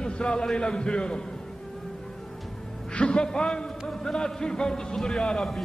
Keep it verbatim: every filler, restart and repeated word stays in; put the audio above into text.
Mısralarıyla bitiriyorum. Şu kopan fırtına Türk ordusudur ya Rabbi.